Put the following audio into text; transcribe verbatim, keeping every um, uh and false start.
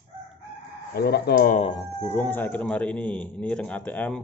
Halo Pak To, burung saya kirim hari ini. Ini ring A T M.